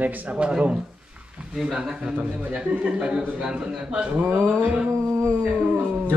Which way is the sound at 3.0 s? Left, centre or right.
Centre.